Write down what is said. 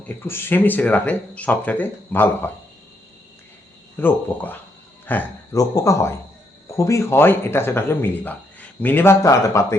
একটু সেমি শেডে রাখলে সবচাইতে ভালো হয়। রোগ পোকা, হ্যাঁ রোগ পোকা হয়, খুবই হয়, এটা সেটা হচ্ছে মিলিবাগ। মিলিবাগ তাড়াতে পারতে।